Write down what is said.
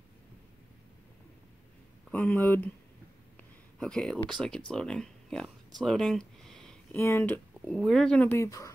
Come on, load. Okay, it looks like it's loading. Yeah, it's loading. And we're gonna be